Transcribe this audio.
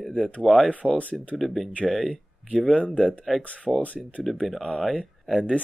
that y falls into the bin j, given that x falls into the bin I, and this